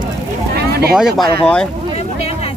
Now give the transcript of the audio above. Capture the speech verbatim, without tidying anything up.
บักหอยจักบาทบักหอย แดง